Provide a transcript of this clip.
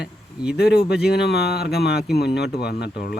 ഇതൊരു ഉപജീവന മാർഗമാക്കി മുന്നോട്ട് വന്നിട്ടുള്ള.